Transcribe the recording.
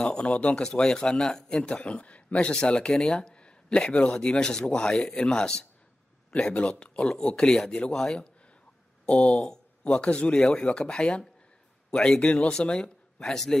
Nabadoon kasta waa yaqaanaa inta xun meeshaasaa la keenayaa. 6 bilood haddii meeshaas lagu hayo ilmahaas, 6 bilood oo keliya haddii lagu hayo, oo waa ka zuulaya, wixii waa ka baxayaan, wacyigelin loo sameeyo, waxaan isleeyahay.